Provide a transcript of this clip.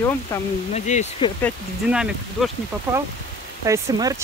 Там, надеюсь, опять в динамик в дождь не попал. АСМР.